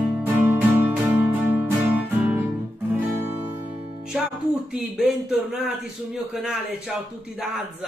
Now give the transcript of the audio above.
Ciao a tutti, bentornati sul mio canale, ciao a tutti da Azza.